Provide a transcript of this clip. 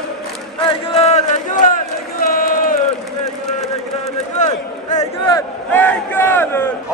England, England, England, England, England, England, England, England.